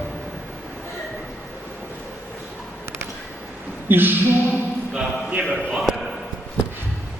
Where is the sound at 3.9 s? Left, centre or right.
Right.